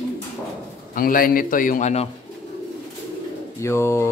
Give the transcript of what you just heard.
Ang line nito yung ano, yung